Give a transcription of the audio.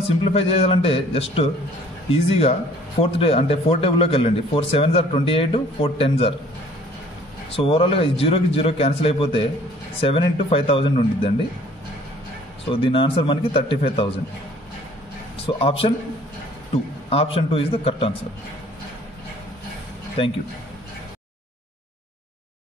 Simplify చేయాలంటే just ఈజీగా fourth day అంటే ఫోర్ టేబుల్లోకి వెళ్ళండి. 4 7 are 28, 4 10 are. So ఓవరాల్గా ఈ 0కి 0 క్యాన్సిల్ అయిపోతే 7 into 5000 ఉండిద్దండి. సో దీని ఆన్సర్ మనకి 35,000. So option 2 is the correct answer. Thank you.